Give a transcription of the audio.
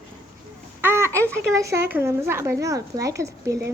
Aa, evet arkadaşlar, kanalımıza abone olup like atıp bildirim.